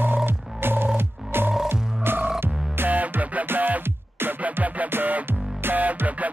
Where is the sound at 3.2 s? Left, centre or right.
Right.